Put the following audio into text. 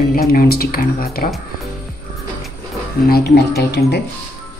Non സ്റ്റിക്കാണ് പാത്രം. നന്നായിട്ട് മെൽറ്റായിട്ടുണ്ട്.